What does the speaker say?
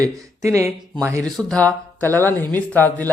तिने माहेरीसुद्धा कलाला नेहमीच त्रास दिला.